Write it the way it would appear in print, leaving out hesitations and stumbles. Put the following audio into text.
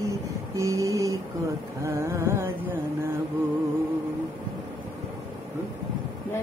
এই কথা জানাবো।